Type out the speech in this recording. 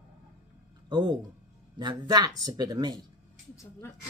Oh, now that's a bit of me. Let's have a look.